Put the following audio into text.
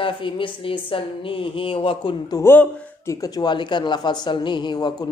Fi misli salnihi wa kuntuhu, dikecualikan lafaz salnihi wa.